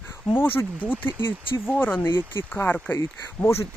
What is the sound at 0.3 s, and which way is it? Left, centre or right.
Speech, left.